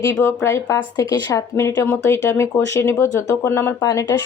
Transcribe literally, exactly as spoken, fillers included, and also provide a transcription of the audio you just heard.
দিব। প্রায় পাঁচ থেকে সাত মিনিটের মতো এটা আমি কষিয়ে নিব, যতক্ষণ আমার পানিটা।